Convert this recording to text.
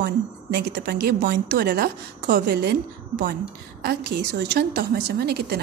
Dan kita panggil bond tu adalah covalent bond. Okey, so contoh macam mana kita nak